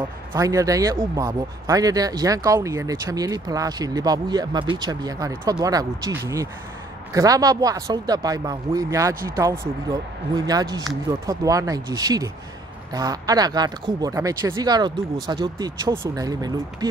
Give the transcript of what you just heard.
Wijnaldum ရဲ့ဥပမာပေါ့။ Wijnaldum အရန်ကောင်းနေရတဲ့ Champions League ဖလားရှင်လီဗာပူးရဲ့အမှတ်ပေးချန်ပီယံကနေထွက်သွားတာကိုကြည့်ရင် ကစားမဘွားအဆုံးသက်ပိုင်းမှာငွေအများကြီးတောင်းဆိုပြီးတော့ငွေအများကြီးယူပြီးတော့ထွက်သွားနိုင်ခြေရှိတယ်။ဒါအဲ့ဒါကတခုပေါ့။ဒါပေမဲ့ Chelsea ကတော့သူ့ကိုစာချုပ်တစ်ချုပ်ဆိုနိုင်လိမ့်မယ်လို့ပြ